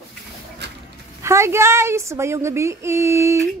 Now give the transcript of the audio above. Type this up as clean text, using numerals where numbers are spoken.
Hi guys! Mayong gabi.